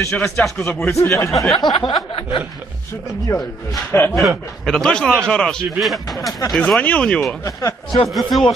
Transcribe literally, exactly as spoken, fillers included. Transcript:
Еще растяжку забудет снять, блядь. Что ты делаешь, блядь? Это точно наш гараж? Тебе. Ты звонил в него? Сейчас Д С О.